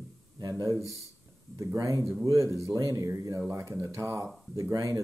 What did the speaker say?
And the grains of wood is linear, you know, like in the top, the grain of